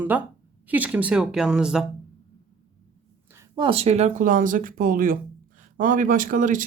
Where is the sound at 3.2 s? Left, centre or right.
Centre.